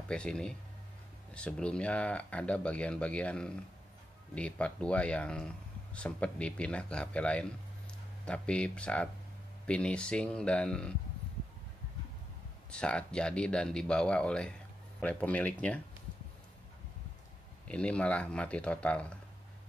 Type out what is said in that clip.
HP sini. Sebelumnya ada bagian-bagian di part 2 yang sempat dipindah ke HP lain, tapi saat finishing dan saat jadi dan dibawa oleh pemiliknya, ini malah mati total.